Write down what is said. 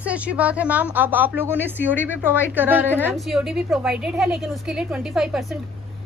सबसे अच्छी बात है मैम, अब आप लोगों ने सीओडी भी प्रोवाइड करा रहे हैं। मैम सीओडी भी प्रोवाइडेड है, लेकिन उसके लिए 25%